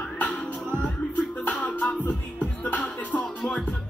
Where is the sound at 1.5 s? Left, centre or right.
Left.